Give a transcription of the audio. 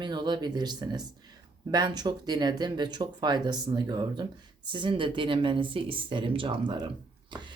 Olabilirsiniz. Ben çok denedim ve çok faydasını gördüm. Sizin de denemenizi isterim canlarım.